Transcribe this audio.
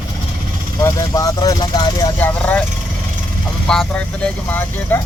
അപ്പോൾ അത് പാത്രം എല്ലാം കാലിയാക്കി അവരുടെ പാത്രത്തിലേക്ക് മാറ്റിയിട്ട്.